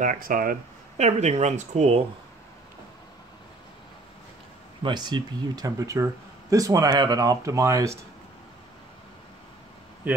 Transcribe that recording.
Backside. Everything runs cool. My CPU temperature. This one I haven't optimized. Yeah.